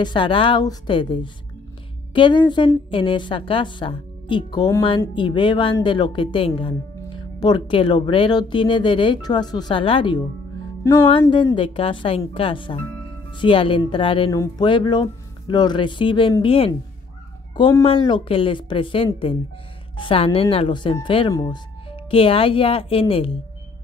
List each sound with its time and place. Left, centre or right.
0.0 s a woman's voice: centre